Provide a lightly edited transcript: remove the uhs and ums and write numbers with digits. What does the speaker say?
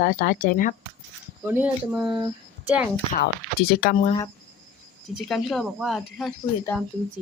สายใจนะครับ วันนี้เราจะมาแจ้งข่าวกิจกรรมกันครับ กิจกรรมที่เราบอกว่าถ้าผู้ติดตามถึง